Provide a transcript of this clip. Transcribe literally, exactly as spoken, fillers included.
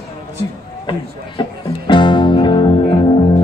Two, three.